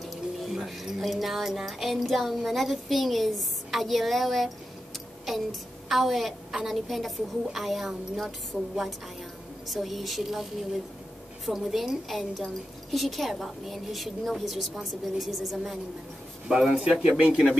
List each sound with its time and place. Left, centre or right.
0.0 s a woman's voice: centre
8.5 s a woman's voice: right
9.7 s a woman's voice: centre
17.2 s speech: centre